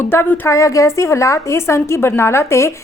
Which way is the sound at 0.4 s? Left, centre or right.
Left.